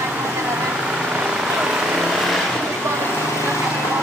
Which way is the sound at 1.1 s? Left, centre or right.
Centre.